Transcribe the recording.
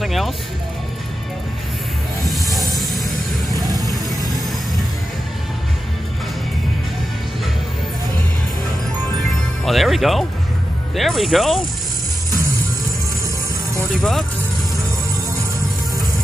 Something else? Oh, there we go. There we go. 40 bucks.